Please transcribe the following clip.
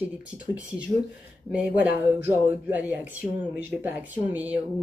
Des petits trucs si je veux. Mais voilà, genre du aller Action, mais je vais pas à Action, mais ou